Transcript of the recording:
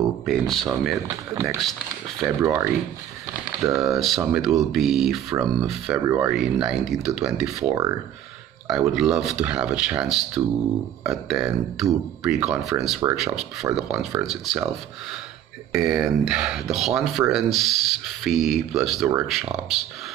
Pain Summit next February. The summit will be from February 19 to 24. I would love to have a chance to attend two pre-conference workshops before the conference itself. And the conference fee plus the workshops